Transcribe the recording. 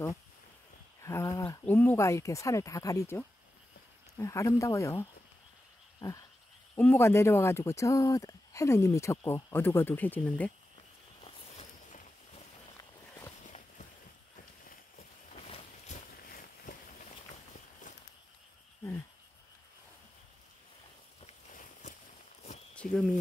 아, 운무가 이렇게 산을 다 가리죠. 아름다워요. 아, 운무가 내려와 가지고 저 해는 이미 졌고 어둑어둑해지는데. 지금이.